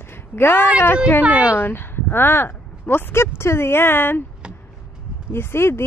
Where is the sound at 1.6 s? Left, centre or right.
Left.